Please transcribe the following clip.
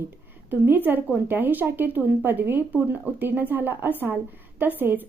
तुम्ही जर कोणत्याही शाखेतून पदवी पूर्ण उत्तीर्ण झाला असाल, तसेच.